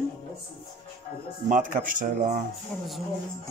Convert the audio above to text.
Matka pszczela. Rozumiem.